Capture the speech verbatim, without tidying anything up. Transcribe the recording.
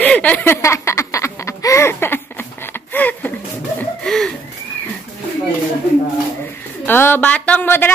Oh, batong mo dra.